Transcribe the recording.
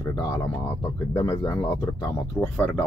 ده على ما أعتقد، ده مثلا القطر بتاع مطروح فرده.